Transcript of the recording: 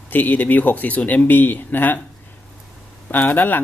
TEW 640 MB นะฮะ ด้านหลัง